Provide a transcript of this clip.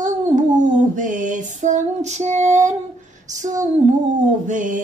Sương mù về sáng trên, sương mù về.